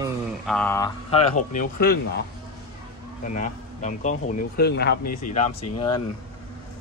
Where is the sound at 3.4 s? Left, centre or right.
Left.